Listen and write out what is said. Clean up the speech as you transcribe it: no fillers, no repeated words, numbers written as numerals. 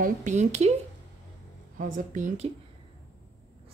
Pink, rosa pink.